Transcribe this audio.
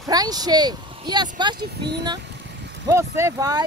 Para encher e as partes finas, você vai